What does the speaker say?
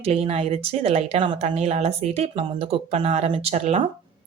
Clean ஆயிருச்சு. இதை லைட்டாக நம்ம தண்ணியில் அலசிட்டு இப்போ நம்ம வந்து குக் பண்ண ஆரம்பிச்சிடலாம்.